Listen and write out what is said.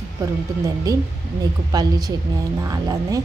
Super ఉంటుందండి. మీకు పల్లి చట్నీ అయినా అలానే.